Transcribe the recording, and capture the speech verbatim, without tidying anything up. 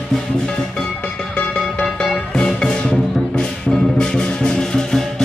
(no speech)